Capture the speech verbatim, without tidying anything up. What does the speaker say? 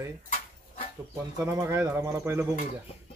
तो पंचनामा काय झाला मला पहिलं बघू द्या.